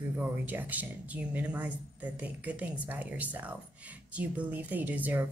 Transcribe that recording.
Approval or rejection? Do you minimize the good things about yourself? Do you believe that you deserve